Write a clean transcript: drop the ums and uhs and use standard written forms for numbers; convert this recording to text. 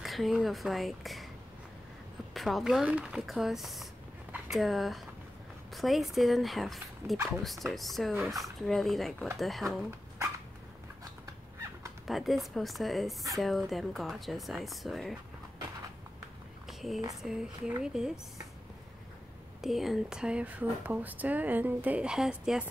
Kind of like a problem because the place didn't have the posters, so it's really like, what the hell. But this poster is so damn gorgeous, I swear. Okay, so here it is, the entire full poster, and it has their